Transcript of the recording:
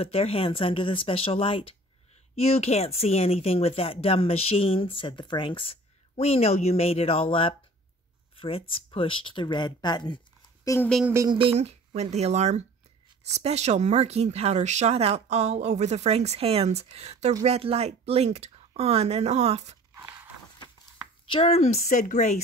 Put their hands under the special light. "You can't see anything with that dumb machine," said the Franks. "We know you made it all up." Fritz pushed the red button. Bing, bing, bing, bing, went the alarm. Special marking powder shot out all over the Franks' hands. The red light blinked on and off. "Germs," said Grace.